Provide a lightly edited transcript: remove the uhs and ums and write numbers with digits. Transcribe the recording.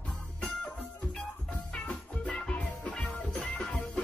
(no speech)